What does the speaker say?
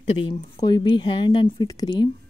Cream, कोई भी hand and feet cream.